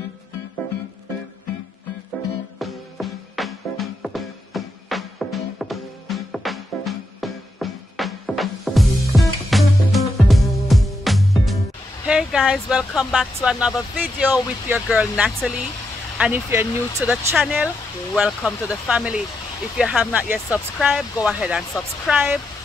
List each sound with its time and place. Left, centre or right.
2.6 s music: centre
12.1 s speech: centre